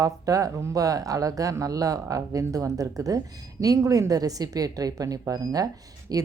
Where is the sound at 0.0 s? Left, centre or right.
Right.